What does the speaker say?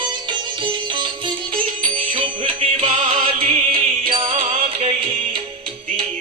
शुभ दिवाली आ गई।